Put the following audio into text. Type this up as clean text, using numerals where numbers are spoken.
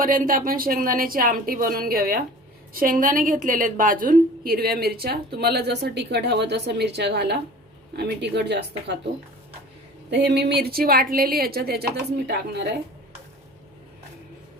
पर्यंत आपण शेंगदाण्याची आमटी बनवून घेऊया. शेंगदाणे घेतलेले आहेत भाजून, हिरव्या मिरच्या, तुम्हाला जसं तिखट हवं तसं मिरच्या घाला, आम्ही तिखट जास्त खातो. तर हे मी मिरची वाटलेली याच्यातच मी टाकणार आहे.